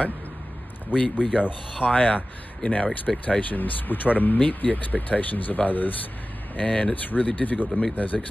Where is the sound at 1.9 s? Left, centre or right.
Left.